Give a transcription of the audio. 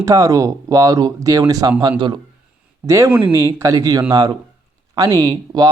ఉంటారో వారు దేవుని సంబంధులు, దేవునిని కలిగి ఉన్నారు అని.